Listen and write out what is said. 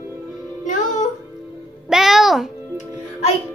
No. Belle.